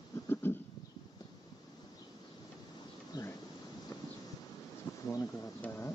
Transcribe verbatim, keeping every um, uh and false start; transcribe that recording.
All right. You wanna grab that.